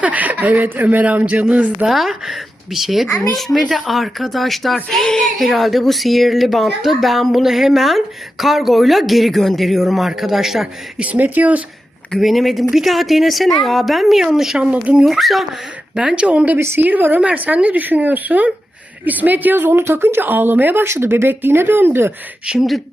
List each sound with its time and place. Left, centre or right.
0.0 s speech: right
1.0 s a man's voice: right
1.9 s speech: centre
5.2 s a man's voice: centre
10.9 s a man's voice: right
12.1 s a man's voice: centre
14.6 s a man's voice: right
15.0 s speech: centre
16.0 s speech: right
16.6 s a woman's voice: right
16.8 s speech: right
19.5 s speech: right
20.8 s speech: right
22.5 s speech: right